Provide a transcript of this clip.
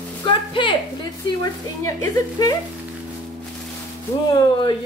We've got Pep. Let's see what's in here. Is it Pep? Oh,